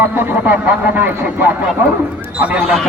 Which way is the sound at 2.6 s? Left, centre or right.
Centre.